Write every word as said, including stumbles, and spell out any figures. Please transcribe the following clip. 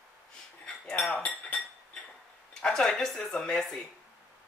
Yeah. I tell you, this is a messy.